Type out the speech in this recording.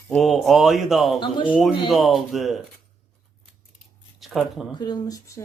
O A'yı da aldı. Ama şu ne? O'yu da aldı. Çıkart onu. Kırılmış bir şey.